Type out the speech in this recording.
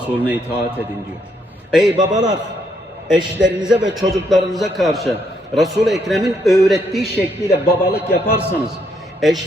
Resulüne itaat edin diyor. Ey babalar, eşlerinize ve çocuklarınıza karşı Resul-i Ekrem'in öğrettiği şekliyle babalık yaparsanız, eş